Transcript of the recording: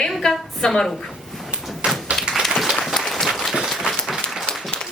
Даринка Самарук.